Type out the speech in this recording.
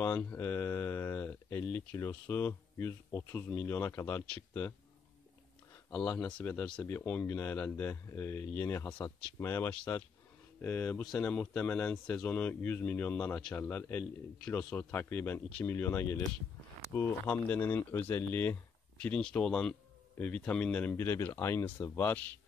An 50 kilosu 130 milyona kadar çıktı. Allah nasip ederse bir 10 güne herhalde yeni hasat çıkmaya başlar. Bu sene muhtemelen sezonu 100 milyondan açarlar. Kilosu takriben 2 milyona gelir. Bu hamdenenin özelliği pirinçte olan vitaminlerin birebir aynısı var.